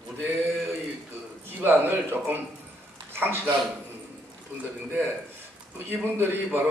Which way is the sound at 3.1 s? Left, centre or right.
Right.